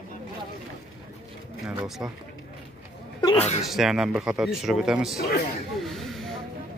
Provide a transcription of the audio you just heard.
Mana do'stlar. Hozir ishlaridan bir qator tushirib o'tamiz.